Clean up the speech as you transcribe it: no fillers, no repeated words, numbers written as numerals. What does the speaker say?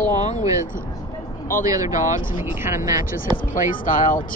Along with all the other dogs, and he kind of matches his play style.